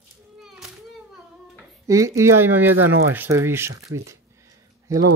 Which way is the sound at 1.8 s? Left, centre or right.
Right.